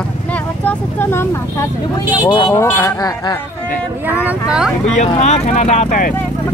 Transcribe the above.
Mbuo yiem naaiv Canada daaih.